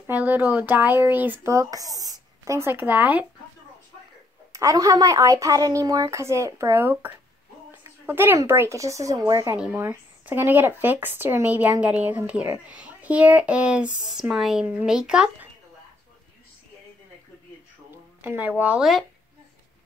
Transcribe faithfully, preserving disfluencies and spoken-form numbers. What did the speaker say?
My little diaries, books, things like that. I don't have my iPad anymore because it broke. Well, it didn't break, it just doesn't work anymore. So I'm gonna get it fixed, or maybe I'm getting a computer. Here is my makeup and my wallet.